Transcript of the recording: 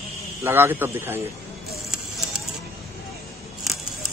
लगा के तब दिखाएंगे।